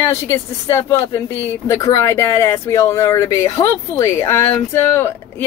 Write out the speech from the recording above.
Now she gets to step up and be the kawaii badass we all know her to be. Hopefully.